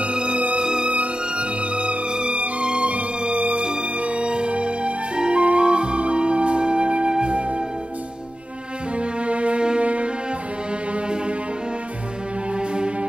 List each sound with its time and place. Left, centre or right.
0.0 s music: right
0.8 s music: right
7.1 s flute: right
7.3 s music: right
8.9 s music: right
12.5 s music: right